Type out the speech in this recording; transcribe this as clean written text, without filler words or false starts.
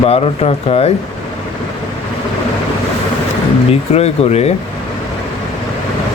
12 টাকায় বিক্রয় করে।